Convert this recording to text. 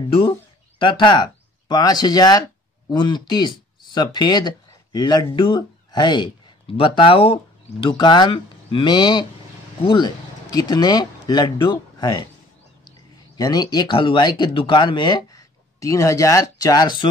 लड्डू तथा 5029 सफ़ेद लड्डू है। बताओ दुकान में कुल कितने लड्डू हैं। यानी एक हलवाई के दुकान में 3400।